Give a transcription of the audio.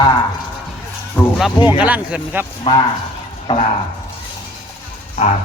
ลำโพงกำลังขึ้นครับ มากราบ